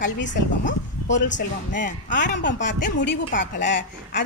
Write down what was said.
கல்வி செல்வமும் பொருள் செல்வம்னு. ஆரம்பம் பார்த்தேன், முடிவு பார்க்கல.